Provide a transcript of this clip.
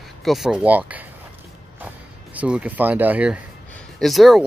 Go for a walk so we can find out here. Is there a